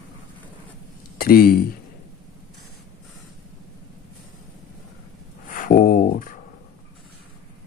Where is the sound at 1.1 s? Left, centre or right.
Left.